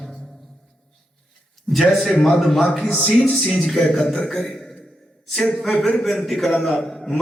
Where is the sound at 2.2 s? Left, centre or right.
Centre.